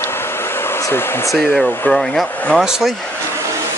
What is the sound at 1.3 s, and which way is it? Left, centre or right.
Speech, centre.